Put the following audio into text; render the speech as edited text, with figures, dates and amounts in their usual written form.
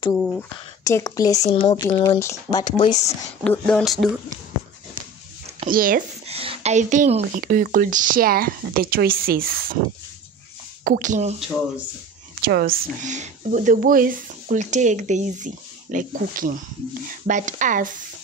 To take place in mopping only, but boys don't do. Yes, I think we could share the choices. Cooking chores. Chores. The boys could take the easy, like cooking. But us,